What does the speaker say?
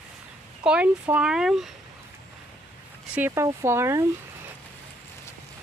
Corn farm. Sitaw farm.